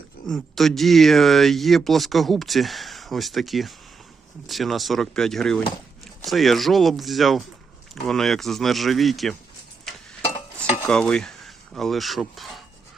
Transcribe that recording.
Тоді є плоскогубці, ось такі, ціна 45 гривень. Це я жолоб взяв, воно як з нержавійки. Цікавий, але щоб.